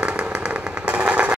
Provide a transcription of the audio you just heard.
(no speech)